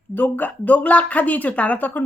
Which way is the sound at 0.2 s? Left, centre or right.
Left.